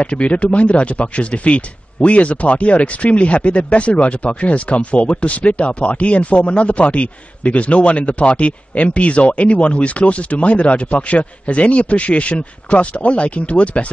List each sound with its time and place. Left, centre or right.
0.0 s speech: left